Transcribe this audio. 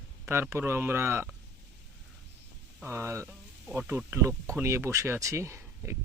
তারপরও আমরা অটুট লক্ষ্য নিয়ে বসে আছি।